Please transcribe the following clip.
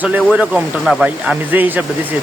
আসলে ওই রকমটা না ভাই, আমি যে হিসাবটা দিছি।